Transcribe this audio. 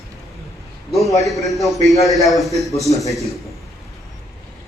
2 वाजेपर्यंत पेंगाळलेल्या अवस्थेत बसून असायची लोक.